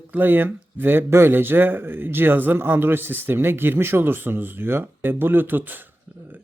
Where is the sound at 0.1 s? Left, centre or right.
Right.